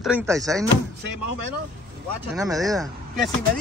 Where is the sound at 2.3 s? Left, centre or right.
Centre.